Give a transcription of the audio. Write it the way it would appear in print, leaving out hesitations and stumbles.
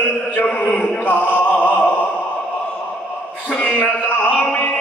चमका। नज़ामी।